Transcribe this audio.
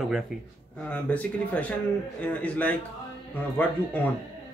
Photography? Basically, fashion is like what you own.